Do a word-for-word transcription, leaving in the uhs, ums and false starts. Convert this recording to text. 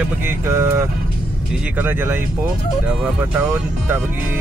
Pergi ke G G Color Jalan Ipoh. Dah berapa tahun tak pergi.